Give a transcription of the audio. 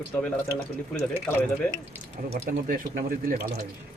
করতে হবে, নাড়াচাড়া না করলে পুড়ে যাবে, কালো হয়ে যাবে। আলু ভর্তার মধ্যে শুকনা মরিচ দিলে ভালো হয় বেশি।